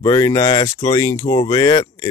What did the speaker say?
Very nice, clean Corvette.